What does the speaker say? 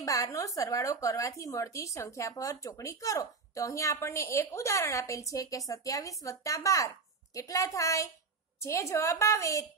12નો સરવાળો કરવાથી મળતી સંખ્યા પર ચોકડી કરો. તો અહીંયા આપણને એક ઉદાહરણ આપેલ છે કે 27 વત્તા 12 કેટલા થાય? જે જવાબ આવે.